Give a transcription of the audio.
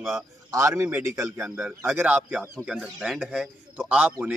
Army medical के अंदर अगर आपके हाथों के अंदर बैंड है तो आप उन्हें।